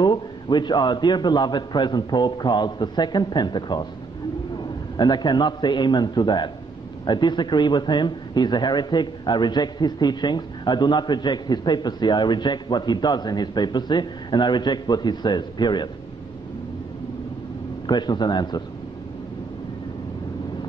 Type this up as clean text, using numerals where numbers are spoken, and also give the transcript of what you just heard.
Which our dear beloved present Pope calls the Second Pentecost. And I cannot say amen to that. I disagree with him. He's a heretic. I reject his teachings. I do not reject his papacy. I reject what he does in his papacy, and I reject what he says, period. Questions and answers.